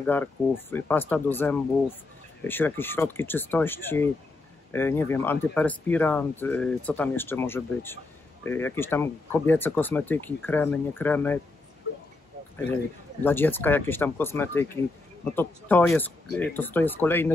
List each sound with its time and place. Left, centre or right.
0.0 s speech: centre
13.2 s speech: centre